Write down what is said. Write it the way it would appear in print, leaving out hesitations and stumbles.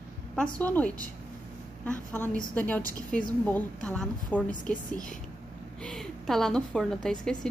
Passou a noite. Ah, falando nisso, o Daniel disse que fez um bolo. Tá lá no forno, esqueci. Tá lá no forno, até esqueci.